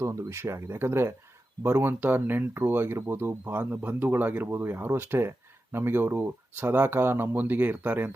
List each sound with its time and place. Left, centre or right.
0.0 s speech: right